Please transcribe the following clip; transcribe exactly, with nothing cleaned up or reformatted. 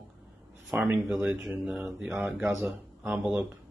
Farming village in uh, the uh, Gaza envelope.